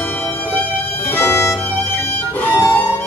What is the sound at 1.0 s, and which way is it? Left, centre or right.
Violin, left.